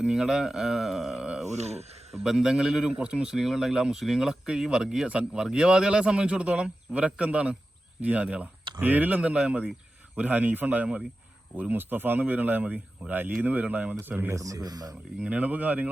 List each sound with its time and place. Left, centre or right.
0.0 s a man's voice: centre; by 14.3 s right
14.3 s speech: right
15.2 s speech: centre